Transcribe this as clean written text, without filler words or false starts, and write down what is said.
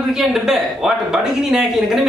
කියන්න බෑ. ඔයාට බඩගිනි නෑ කියන එක නෙමෙයි.